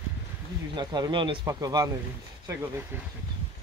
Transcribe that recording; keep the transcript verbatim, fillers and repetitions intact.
Dziś już nakarmiony, spakowany, więc czego więcej chcieć.